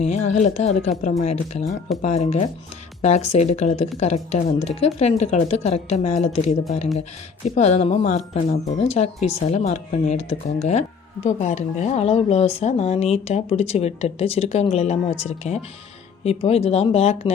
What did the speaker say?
அகலத்தை அதுக்கப்புறமா எடுக்கலாம். இப்போ பாருங்கள், பேக் சைடு கழுத்துக்கு கரெக்டாக வந்திருக்கு. ஃப்ரண்ட்டு கழுத்து கரெக்டாக மேலே தெரியுது பாருங்கள். இப்போ அதை நம்ம மார்க் பண்ணால் போதும். சாக் பீஸால் மார்க் பண்ணி எடுத்துக்கோங்க. இப்போ பாருங்கள், அளவு ப்ளவுஸை நான் நீட்டாக பிடிச்சி விட்டுட்டு சுருக்கங்கள் இல்லாமல் வச்சுருக்கேன். இப்போது இதுதான் பேக்.